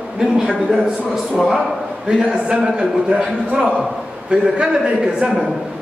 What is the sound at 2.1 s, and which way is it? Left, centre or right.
A man's voice, centre.